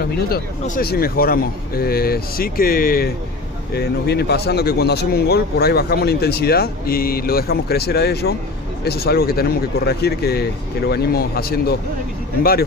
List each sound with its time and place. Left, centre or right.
0.3 s speech: left